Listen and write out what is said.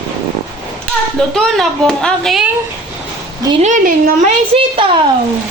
At luto na po ang aking giniling na may sitaw.